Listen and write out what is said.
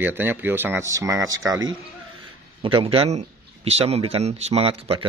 Kelihatannya beliau sangat semangat sekali. Mudah-mudahan bisa memberikan semangat kepada